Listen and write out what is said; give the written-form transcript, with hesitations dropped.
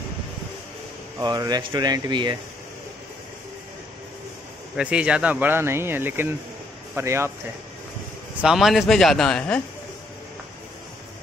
और रेस्टोरेंट भी है। वैसे ये ज़्यादा बड़ा नहीं है लेकिन पर्याप्त है। सामान इसमें ज़्यादा है, हैं?